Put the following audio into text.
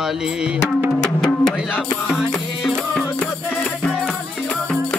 पहिला पानी हो।